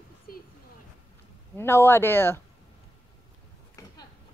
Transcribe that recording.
No idea.